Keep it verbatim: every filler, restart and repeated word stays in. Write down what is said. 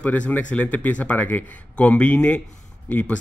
Podría ser una excelente pieza para que combine y pues.